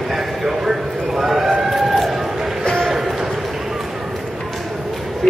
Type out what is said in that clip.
Gilbert, cum laude.